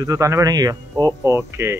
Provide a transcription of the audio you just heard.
जूते उतारने पड़ेंगे क्या? ओ ओके।